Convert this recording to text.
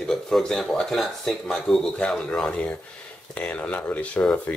But for example, I cannot sync my Google Calendar on here, and I'm not really sure if